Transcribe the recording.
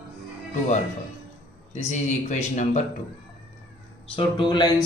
2 alpha. This is equation number 2. So two lines.